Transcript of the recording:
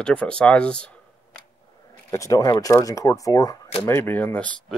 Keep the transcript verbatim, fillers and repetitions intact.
Different sizes that you don't have a charging cord for. It may be in this.